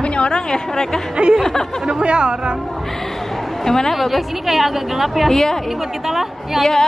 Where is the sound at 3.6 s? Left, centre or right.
Centre.